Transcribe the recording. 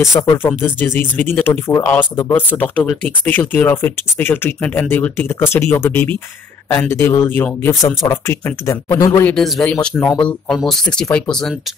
Suffer from this disease within the 24 hours of the birth, so doctor will take special care of it, special treatment, and they will take the custody of the baby and they will, give some sort of treatment to them. But don't worry, it is very much normal. Almost 65%